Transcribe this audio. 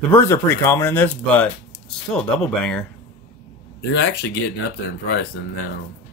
The birds are pretty common in this, but still a double banger. They're actually getting up there in price now.